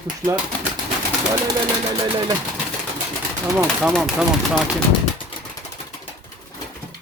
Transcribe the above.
Kuşlar. Le le le le le le le. Tamam tamam tamam, sakin.